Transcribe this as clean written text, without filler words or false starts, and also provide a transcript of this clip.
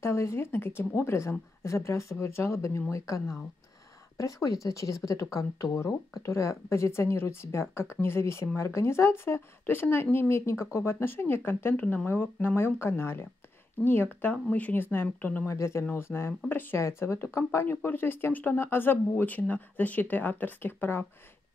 Стало известно, каким образом забрасывают жалобами мой канал. Происходит это через вот эту контору, которая позиционирует себя как независимая организация, то есть она не имеет никакого отношения к контенту на моем канале. Некто, мы еще не знаем кто, но мы обязательно узнаем, обращается в эту компанию, пользуясь тем, что она озабочена защитой авторских прав.